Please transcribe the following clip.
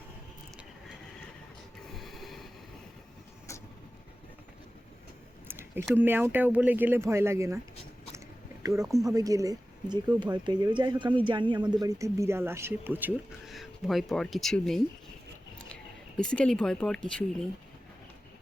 একটু ম্যাওটাও বলে গেলে ভয় লাগে না, একটু ওরকমভাবে গেলে যে কেউ ভয় পেয়ে যাবে। যাই হোক, আমি জানি আমাদের বাড়িতে বিড়াল আসে প্রচুর, ভয় পাওয়ার কিছু নেই, বেসিক্যালি ভয় পাওয়ার কিছুই নেই।